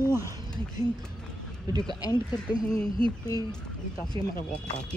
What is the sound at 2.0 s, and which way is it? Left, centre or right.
Speech, centre.